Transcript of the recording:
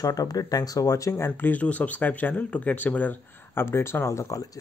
Short update. Thanks for watching, and please do subscribe channel to get similar updates on all the colleges.